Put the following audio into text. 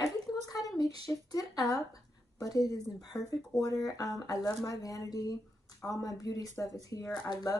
Everything was kind of makeshifted up, but it is in perfect order. I love my vanity. All my beauty stuff is here. I love